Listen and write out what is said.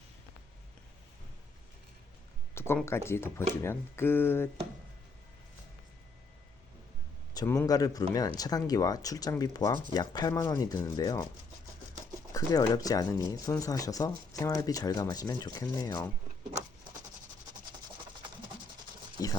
뚜껑까지 덮어주면 끝! 전문가를 부르면 차단기와 출장비 포함 약 8만원이 드는데요. 크게 어렵지 않으니 손수하셔서 생활비 절감하시면 좋겠네요. 이상.